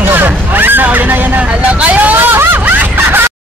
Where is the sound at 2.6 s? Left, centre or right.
Right.